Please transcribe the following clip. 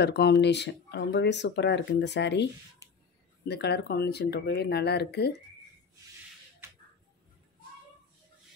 Colour combination ரொம்பவே சூப்பராக இருக்குது இந்த சாரீ. இந்த கலர் காம்பினேஷன் ரொம்பவே நல்லா இருக்குது.